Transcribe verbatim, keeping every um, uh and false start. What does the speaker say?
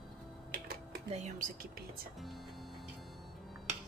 Даем закипеть.